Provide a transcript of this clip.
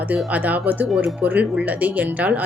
அதாவது ஒரு பொருள் உள்ளது என்றால்.